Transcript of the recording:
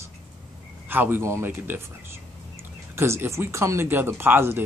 how we going to make a difference. Because if we come together positive,